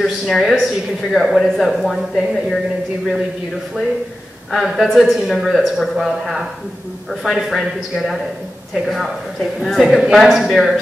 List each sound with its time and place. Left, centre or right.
0.0 s speech: centre
4.5 s speech: centre
4.8 s speech: centre
5.1 s speech: centre